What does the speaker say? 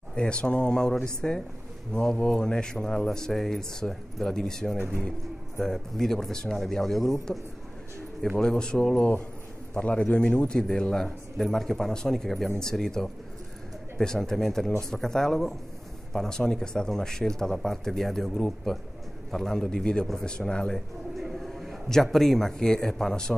Sono Mauro Aristè, nuovo National Sales della divisione di video professionale di Audio Group, e volevo solo parlare 2 minuti del marchio Panasonic che abbiamo inserito pesantemente nel nostro catalogo. Panasonic è stata una scelta da parte di Audio Group, parlando di video professionale, già prima che Panasonic.